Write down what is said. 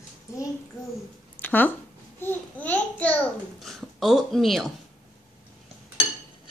Huh? Oatmeal.